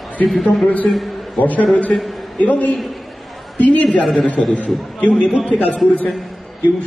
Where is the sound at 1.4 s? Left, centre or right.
Left.